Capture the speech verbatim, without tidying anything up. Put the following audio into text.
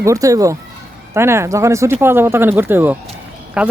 ঘুরতে হইব, তাই না? যখনই ছুটি পাওয়া যাবো তখনই ঘুরতে হইব। কাজ।